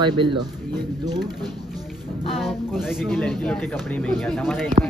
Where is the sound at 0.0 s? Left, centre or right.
Centre.